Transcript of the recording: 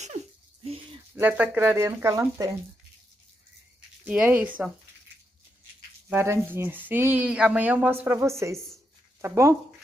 Ela tá clareando com a lanterna. E é isso, ó. Varandinha. Se amanhã eu mostro pra vocês, tá bom?